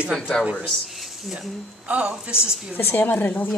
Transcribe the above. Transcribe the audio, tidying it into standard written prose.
Ethan Towers. Yeah. Oh, this is beautiful. Este se llama reloj.